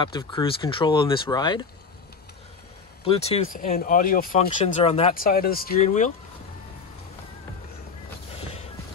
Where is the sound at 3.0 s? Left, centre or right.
Centre.